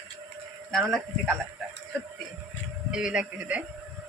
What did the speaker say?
দারুণ লাগতেছে কালারটা, সত্যি হেভি লাগতেছে দেখ।